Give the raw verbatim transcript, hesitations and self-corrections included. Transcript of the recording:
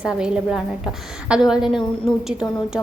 Available ആണ് കേട്ടോ. അതുപോലെ തന്നെ നൂറ്റി തൊണ്ണൂറ്റൊമ്പത്.